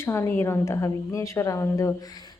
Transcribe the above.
ಶಾಲಿ ಇರುವಂತಹ ವಿಘ್ನೇಶ್ವರ ಒಂದು.